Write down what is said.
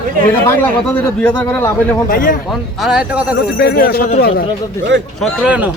এটা বাংলা কথা, যেটা 2000 করে লাভ হইলে 50। আর একটা কথা। 17,000। 17 না।